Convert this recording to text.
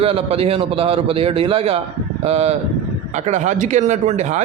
2015, 16, 17 ఇలాగా అక్కడ హజ్కి వెళ్ళినటువంటి.